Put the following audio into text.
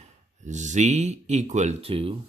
Z equal to